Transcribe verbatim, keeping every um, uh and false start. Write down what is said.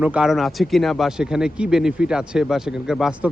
কারণ আছে কিনা বা সেখানে কি বেনিফিট আছে বা সেখানকার বাস্তব।